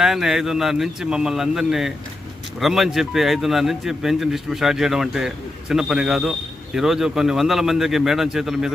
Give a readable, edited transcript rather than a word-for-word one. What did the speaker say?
5:30 నుంచి మమ్మల్ని అందరినీ రమ్మని చెప్పి 5:30 నుంచి pension distribute start చేయడం అంటే చిన్న పని కాదు. ఈరోజు కొన్ని వందల మందికి మేడం చేతుల మీద.